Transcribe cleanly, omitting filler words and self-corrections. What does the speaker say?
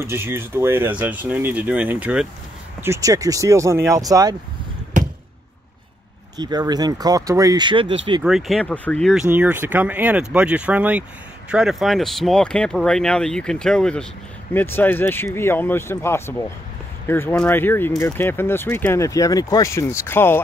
Just use it the way it is. There's no need to do anything to it. Just check your seals on the outside. Keep everything caulked the way you should. This would be a great camper for years and years to come, and it's budget friendly. Try to find a small camper right now that you can tow with a mid-size SUV, almost impossible. Here's one right here. You can go camping this weekend. If you have any questions, call.